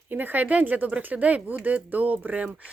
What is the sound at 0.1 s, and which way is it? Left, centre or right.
Speech, right.